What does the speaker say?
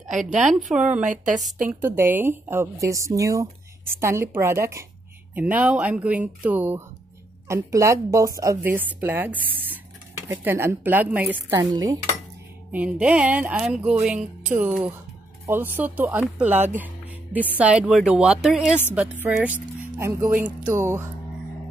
I done for my testing today of this new Stanley product, and now I'm going to unplug both of these plugs. I can unplug my Stanley, and then I'm going to also to unplug this side where the water is, but first I'm going to